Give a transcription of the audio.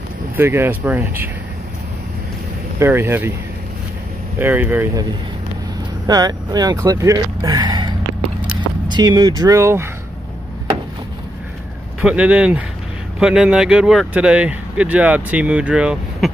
Big ass branch. Very heavy. Very, very heavy. All right, let me unclip here. Temu drill. Putting in that good work today. Good job, Temu drill.